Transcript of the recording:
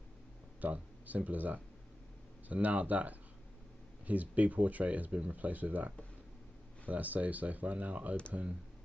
Done. Simple as that. So now that his big portrait has been replaced with that. So that's saved. So if I now open